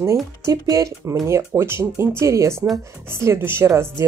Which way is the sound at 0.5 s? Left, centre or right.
Right.